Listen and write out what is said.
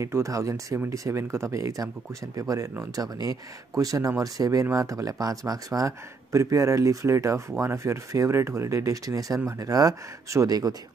2077को तपाईँ एक्जामको question paper हेर्नुहुन्छ भने क्वेसन नम्बर 7मा तपाईँलाई 5 मार्क्समा "Prepare a leaflet of one of your favourite holiday destination" भनेर सोधेको थियो।